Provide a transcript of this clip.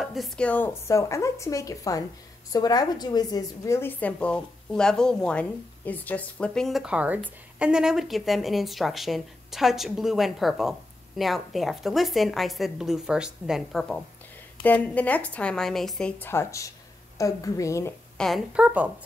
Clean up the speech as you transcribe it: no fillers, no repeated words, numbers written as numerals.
The skill, so I like to make it fun. So what I would do is really simple. Level 1 is just flipping the cards, and then I would give them an instruction, touch blue and purple. Now they have to listen. I said blue first, then purple. Then the next time I may say touch a green and purple.